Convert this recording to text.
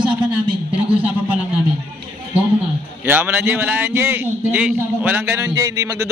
Pinag-uusapan namin. Pinag-uusapan pa lang namin. Doon muna. Kaya mo na, Jay. Wala yan, Jay. Jay, walang ganun, Jay. Hindi magdudu.